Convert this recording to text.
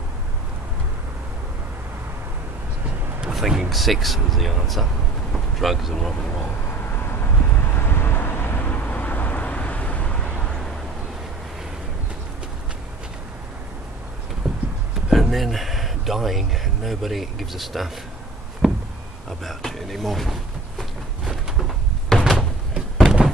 Thinking sex is the answer, drugs and rock and roll. And then dying and nobody gives a stuff about you anymore.